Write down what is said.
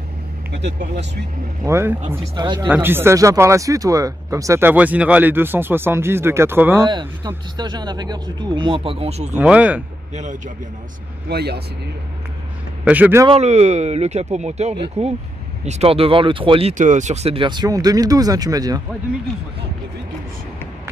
Peut-être par la suite, mais Ouais. un petit stage. Un petit stage 1 par la suite, ouais. Comme ça, t'avoisineras les 270 de 80. Ouais, juste un petit stage à la rigueur, c'est tout. Au moins pas grand chose de. Ouais. Il y en a déjà bien assez. Ouais, il y a assez déjà. Bah, je veux bien voir le capot moteur du coup, histoire de voir le 3 litres sur cette version 2012, hein, tu m'as dit. Hein. Ouais, 2012, ouais. Le V12.